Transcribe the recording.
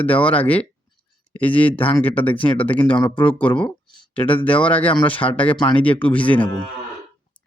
দেওয়ার আগে এই যে ধান ক্ষেতটা দেখছেন, এটাতে কিন্তু আমরা প্রয়োগ করব। তো এটাতে দেওয়ার আগে আমরা সারটাকে পানি দিয়ে একটু ভিজিয়ে নেব।